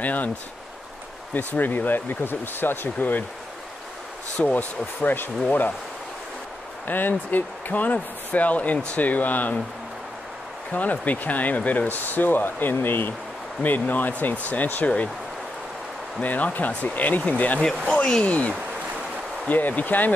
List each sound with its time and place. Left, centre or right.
0.0 s speech: left
1.3 s speech: left
4.4 s speech: left
6.9 s speech: left
10.7 s speech: left
16.2 s speech: left
19.5 s speech: left